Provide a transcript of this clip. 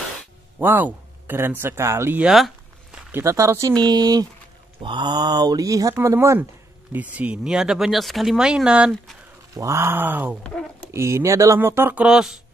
Wow, keren sekali ya. Kita taruh sini. Wow, lihat teman-teman. Di sini ada banyak sekali mainan. Wow, ini adalah motor cross.